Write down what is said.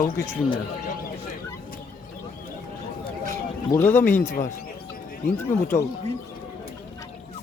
Tavuk 3000 lira. Burada da mı Hint var? Hint mi bu tavuk?